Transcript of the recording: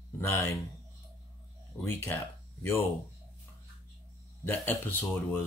9 recap. Yo, that episode was